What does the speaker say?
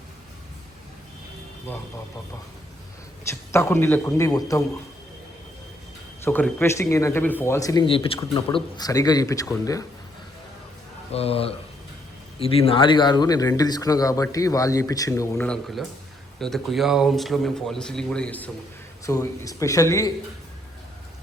బా బా బా బా, చెత్త కుండి లేకుండి మొత్తం. సో ఒక రిక్వెస్టింగ్ ఏంటంటే, మీరు ఫాల్ సీలింగ్ చేయించుకుంటున్నప్పుడు సరిగ్గా చేయించుకోండి. ఇది నాది కాదు, నేను రెంట్ తీసుకున్నా కాబట్టి వాళ్ళు చేయించిండు ఓనర్ అంకుల్. లేకపోతే కుయా హోమ్స్లో మేము ఫాల్ సీలింగ్ కూడా చేస్తాము. So especially.